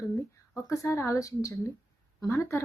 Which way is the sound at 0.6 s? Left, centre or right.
Left.